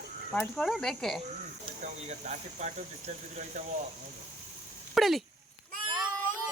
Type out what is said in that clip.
ಪಾಟ್ಗಳು ಬೇಕೇ? ಈಗ ಪ್ಲಾಸ್ಟಿಕ್ ಪಾಟು ಬಿಸಿಲಲ್ಲಿ ಬಿದ್ದು ಹೋಯ್ತಾವೋ. ಬಿಡಲಿ.